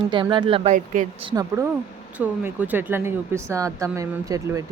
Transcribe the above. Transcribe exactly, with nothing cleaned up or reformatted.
టైంలో అట్లా బయటకి వచ్చినప్పుడు సో మీకు చెట్లన్నీ చూపిస్తా, అత్తమ్మ ఏమేమి చెట్లు పెట్టి.